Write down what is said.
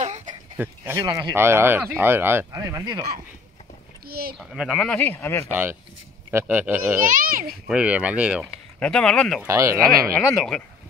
Así, Orlando, así. A ver, a ver, a ver, a ver. A ver, bandido. La mano así, abierta. Ahí. Muy bien, bandido. Le toma, Orlando. A ver, dame a mí. Orlando.